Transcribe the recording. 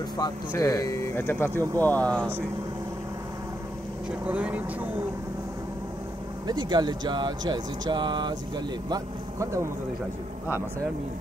Il fatto Sì, che e ti è partito un po' a. Sì. Cerco di venire giù. Vedi galleggia, cioè se c'ha si galleggia. Ma quanto motore c'hai? Ah, ma stai al mini.